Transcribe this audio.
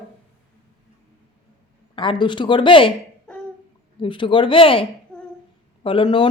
আর দুষ্টু করবে? দুষ্টু করবে? বলো নো।